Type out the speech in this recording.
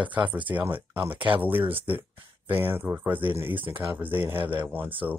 Conference team. I'm a Cavaliers fan. Of course, they're in the Eastern Conference. They didn't have that one. So.